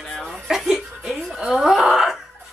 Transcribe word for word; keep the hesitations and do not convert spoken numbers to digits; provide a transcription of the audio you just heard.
Now. Ugh.